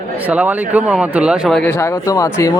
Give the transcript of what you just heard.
সালাম আলাইকুম রহমতুল্লাহ, সবাইকে স্বাগতম। আছি।